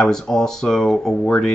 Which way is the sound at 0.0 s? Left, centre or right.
Centre.